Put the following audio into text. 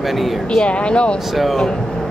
Many years. Yeah, I know. So.